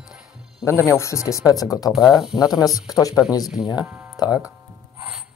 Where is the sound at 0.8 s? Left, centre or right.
Centre.